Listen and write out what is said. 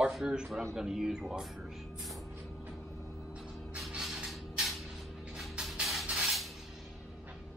Washers, but I'm going to use washers.